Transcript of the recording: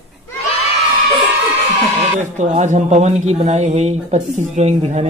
दोस्तों, आज हम पवन की बनाई हुई 25 ड्राइंग दिखाने।